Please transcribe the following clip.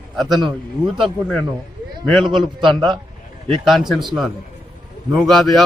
అతను యువతకు నేను మేలుగొలుపుతాండా ఈ కాన్షియన్స్లో అని. నువ్వు కాదు.